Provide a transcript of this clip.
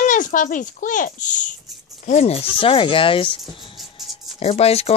Goodness, puppies, quit. Shh. Goodness, sorry guys. Everybody's going.